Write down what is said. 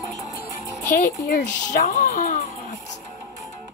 Hit your shots!